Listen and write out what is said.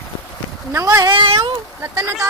नंगो है आया हूँ, रतन।